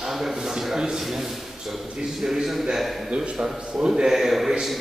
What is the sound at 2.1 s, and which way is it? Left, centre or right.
A man's voice, centre.